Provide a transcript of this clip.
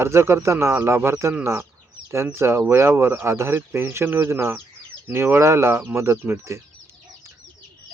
अर्ज करताना लाभार्थ्यांना त्यांच्या वयावर आधारित पेन्शन योजना निवडायला मदत मिळते.